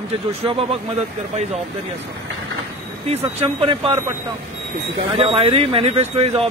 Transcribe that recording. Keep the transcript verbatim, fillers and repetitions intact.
आमच्या जोशुआ बाबाक मदत करपाची जबाबदारी आसा, ती सक्षमपणे पार पडटा. ताज्या भायरूय मॅनिफेस्टोय जबाबदारी.